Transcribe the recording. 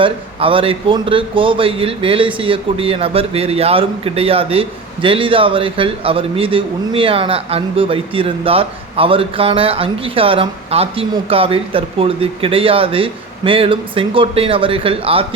அவரை போன்று கோவையில் வேலை செய்யக்கூடிய நபர் வேறு யாரும் கிடையாது. ஜெயலலிதா அவர்கள் அவர் மீது உண்மையான அன்பு வைத்திருந்தார். அவருக்கான அங்கீகாரம் அதிமுகவில் தற்பொழுது கிடையாது. மேலும் செங்கோட்டையன் அவர்கள்.